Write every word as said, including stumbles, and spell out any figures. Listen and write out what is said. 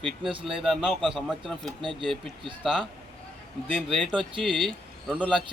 Fitness లేదన్నా ఒక సంవత్సరం ఫిట్నెస్ చేయించిస్తా. దీని రేట్ వచ్చి రెండు లక్షల.